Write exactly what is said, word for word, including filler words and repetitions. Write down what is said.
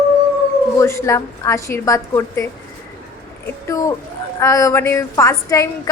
বসলাম আশীর্বাদ করতে। একটু মানে ফার্স্ট টাইম।